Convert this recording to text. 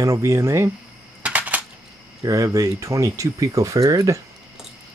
NanoVNA. Here I have a 22 picofarad.